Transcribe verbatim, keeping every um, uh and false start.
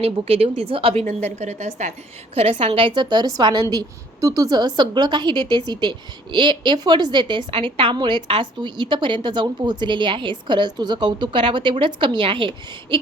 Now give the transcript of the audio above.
आणि बुके देऊन तिचं अभिनंदन करत असतात. खरं सांगायचं तर स्वानंदी, तू तुझं सगळं काही देतेस इथे, ए एफर्ट्स देतेस आणि त्यामुळेच आज तू इथंपर्यंत जाऊन पोहोचलेली आहेस. खरंच तुझं कौतुक करावं तेवढंच कमी आहे.